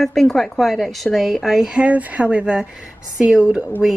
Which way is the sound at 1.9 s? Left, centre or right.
Right.